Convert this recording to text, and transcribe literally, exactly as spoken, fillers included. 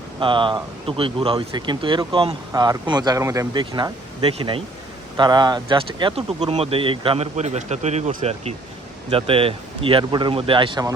টুকুই ঘোরা হয়েছে, কিন্তু এরকম আর কোনো জায়গার মধ্যে আমি দেখি না, দেখি নাই। তারা জাস্ট এতটুকুর মধ্যে এই গ্রামের পরিবেশটা তৈরি করছে আর কি, যাতে এয়ারপোর্টের মধ্যে আইসা মানুষ।